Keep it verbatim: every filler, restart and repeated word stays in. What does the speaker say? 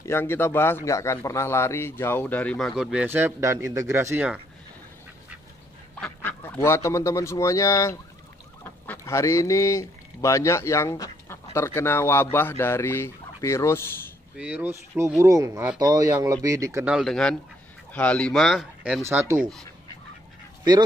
Yang kita bahas nggak akan pernah lari jauh dari maggot B S F dan integrasinya. Buat teman-teman semuanya, hari ini banyak yang terkena wabah dari virus, virus flu burung atau yang lebih dikenal dengan H lima N satu. Virus